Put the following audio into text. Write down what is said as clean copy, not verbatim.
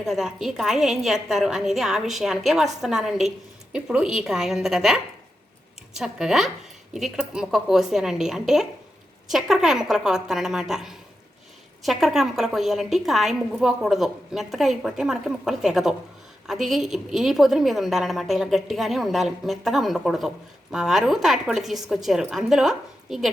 కదా, ఈ కాయ ఏం చేస్తారు అనేది ఆ విషయానికే వస్తున్నానండి. ఇప్పుడు ఈ కాయ ఉంది కదా, చక్కగా ఇది ఇక్కడ ముక్క కోసానండి. అంటే చక్కెరకాయ ముక్కలు కోస్తానన్నమాట. చక్కెరకాయ ముక్కలు కొయ్యాలంటే ఈ కాయ ముగ్గుపోకూడదు, మెత్తగా అయిపోతే మనకి ముక్కలు తెగదు. అది ఈ పొదును మీద ఉండాలన్నమాట, ఇలా గట్టిగానే ఉండాలి, మెత్తగా ఉండకూడదు. మా వారు తాటిపళ్ళు తీసుకొచ్చారు, అందులో ఈ